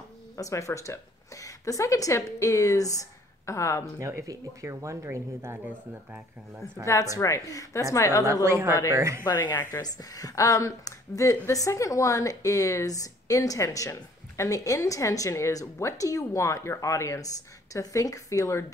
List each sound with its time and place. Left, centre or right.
0.4 s a woman's voice: left
4.0 s speech: right
5.0 s speech: right
6.8 s speech: left
8.5 s speech: right
9.2 s speech: left
9.8 s speech: left